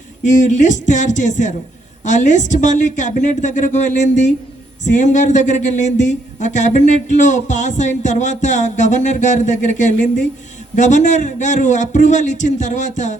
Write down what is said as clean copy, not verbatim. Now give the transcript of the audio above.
ఈ లిస్ట్ తయారు చేశారు. ఆ లిస్ట్ మళ్ళీ క్యాబినెట్ దగ్గరకు వెళ్ళింది, సీఎం గారి దగ్గరికి వెళ్ళింది. ఆ క్యాబినెట్లో పాస్ అయిన తర్వాత గవర్నర్ గారి దగ్గరికి వెళ్ళింది. గవర్నర్ గారు అప్రూవల్ ఇచ్చిన తర్వాత.